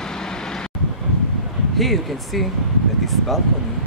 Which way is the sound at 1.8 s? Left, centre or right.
Centre.